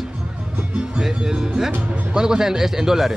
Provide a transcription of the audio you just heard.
¿Eh? ¿Cuánto cuesta en dólares?